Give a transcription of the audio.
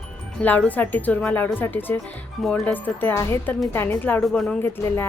लाडूसाठी, churma लाडूसाठीचे mould असतं ते आहे, तर मी त्यानेच लाडू बनवून घेतलेले.